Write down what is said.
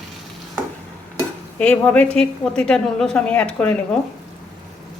এইভাবে ঠিক প্রতিটা নুডলস আমি অ্যাড করে নেব।